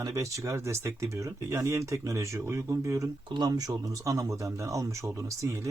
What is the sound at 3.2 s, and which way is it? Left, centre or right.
Speech, right.